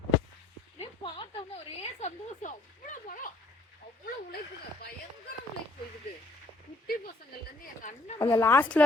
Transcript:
அப்படியே பார்த்தோன்னா ஒரே சந்தோஷம். அவ்வளோ பழம், அவ்வளோ உழைப்புங்க, பயங்கர உழைப்பு இதுக்கு. குட்டி பசங்கள்லேருந்து எங்கள் அண்ணன் அந்த லாஸ்ட்டில்.